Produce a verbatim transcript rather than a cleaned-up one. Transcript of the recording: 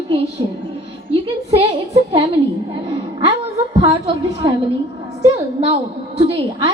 Education. You can say it's a family. I was a part of this family. Still now, today, I.